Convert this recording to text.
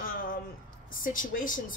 situations.